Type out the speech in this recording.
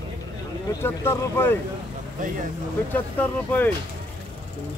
75 रुपये, 75 रुपये।